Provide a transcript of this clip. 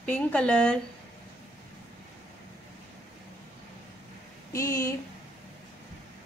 Pink color. E.